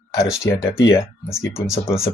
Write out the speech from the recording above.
harus dihadapi ya, meskipun sebel-sebel.